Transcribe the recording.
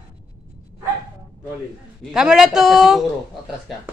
Rolling. Camera Atras ka 2. Siguro. Atras ka.